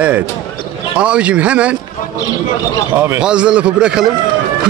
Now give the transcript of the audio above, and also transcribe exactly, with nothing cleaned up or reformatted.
Evet. Abicim hemen Abi. fazla lafı bırakalım.